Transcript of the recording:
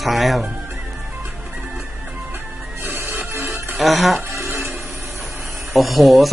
ท้ายครับผม อ่ะฮะ โอ้โห